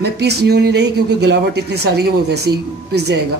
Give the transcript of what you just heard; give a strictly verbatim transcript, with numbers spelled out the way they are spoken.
मैं पीस यूँ नहीं रही क्योंकि गलावट इतनी सारी है, वो वैसे ही पिस जाएगा।